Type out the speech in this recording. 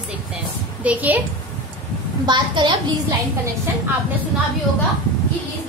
देखते हैं। देखिए बात करें अब lease line connection. आपने सुना भी होगा कि लीज